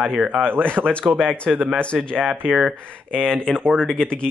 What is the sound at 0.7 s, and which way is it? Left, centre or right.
Speech, right.